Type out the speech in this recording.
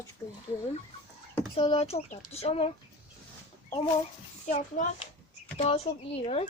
Çok üzgünüm. Sarılar çok tatlış ama siyahlar daha çok iğrenç.